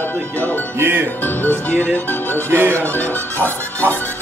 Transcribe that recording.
To go. Yeah. Let's get it. Let's go right now. Hustle, hustle.